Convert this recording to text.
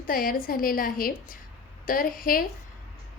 तयार झालेलं आहे. तर हे.